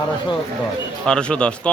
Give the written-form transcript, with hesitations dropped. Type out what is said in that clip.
1210। 1210।